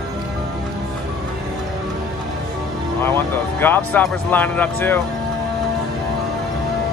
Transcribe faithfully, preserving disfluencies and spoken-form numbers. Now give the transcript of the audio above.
Oh, I want those gobstoppers to line it up too.